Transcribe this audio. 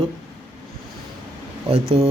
হয়তো।